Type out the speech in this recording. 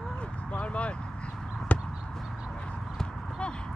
Mine, mine.